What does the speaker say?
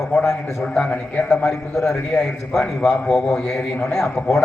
கோடாங்கிட்ட சொல்லிட்டாங்க, நீ கேட்ட மாதிரி குதிரை ரெடி ஆயிருச்சுப்பா, நீ வா போவோம் ஏறினோடனே. அப்ப.